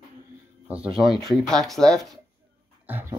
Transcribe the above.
Because there's only 3 packs left.